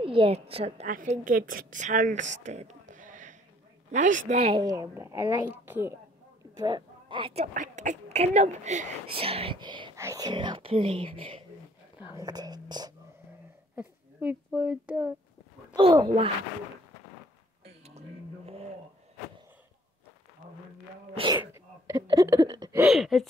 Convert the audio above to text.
Yeah, I think it's Charleston. Nice name. I like it. But I cannot, sorry, I cannot believe I found it. We found that. Oh, wow. It's